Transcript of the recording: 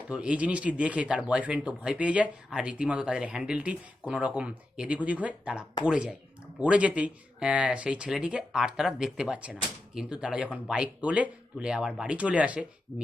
তো এই জিনিসটি দেখে তার বয়ফ্রেন্ড তো ভয় পেয়ে যায়, আর রীতিমতো তাদের হ্যান্ডেলটি কোনো রকম এদিক ওদিক হয়ে তারা পড়ে যায়। পড়ে যেতেই সেই ছেলেটিকে আর তারা দেখতে পাচ্ছে না। কিন্তু তারা যখন বাইক তোলে, তুলে আবার বাড়ি চলে আসে।